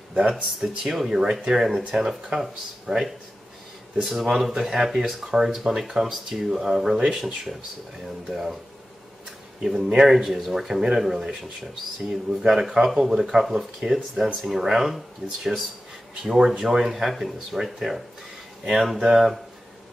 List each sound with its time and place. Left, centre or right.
0.1 s speech: right
0.6 s speech: centre
8.3 s speech: centre
9.6 s speech: centre
16.3 s speech: centre